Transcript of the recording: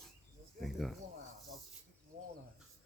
นี่ก็